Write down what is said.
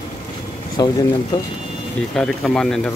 సౌజన్యంతో ఈ కార్యక్రమాన్ని.